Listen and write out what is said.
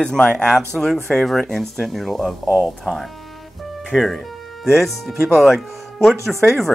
Is my absolute favorite instant noodle of all time. Period. This, people are like, what's your favorite?